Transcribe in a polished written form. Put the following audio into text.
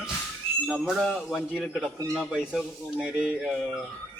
നമ്മുടെ വഞ്ചിയിൽ കിടക്കുന്ന പൈസ നേരെ.